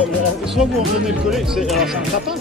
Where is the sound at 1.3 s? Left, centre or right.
Centre.